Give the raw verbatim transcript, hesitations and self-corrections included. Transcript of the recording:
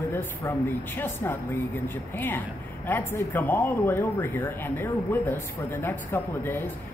With us from the Chestnut League in Japan. That's, they've come all the way over here, and they're with us for the next couple of days.